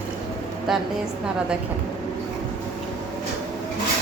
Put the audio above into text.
তার লেজ নাড়া দেখেন।